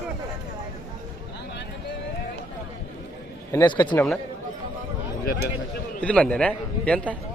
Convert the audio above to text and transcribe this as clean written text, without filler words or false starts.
ఎన్ని వేసుకొచ్చినాంనా? ఇది మందేనా? ఎంత?